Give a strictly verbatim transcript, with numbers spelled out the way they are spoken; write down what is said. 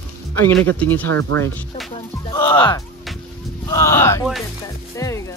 I'm gonna get the entire branch. The branch that. Ah! Ah! There you go.